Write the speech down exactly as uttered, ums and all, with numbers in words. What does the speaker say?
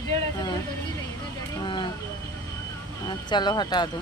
हाँ हाँ हाँ, चलो हटा दो।